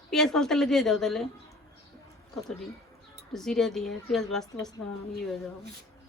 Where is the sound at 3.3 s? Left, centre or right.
Centre.